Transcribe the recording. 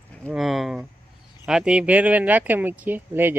હા, તે ભેરવેને રાખે મૂકીએ, લઈ.